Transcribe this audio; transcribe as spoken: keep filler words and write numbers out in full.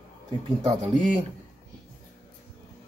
Tem pintado ali.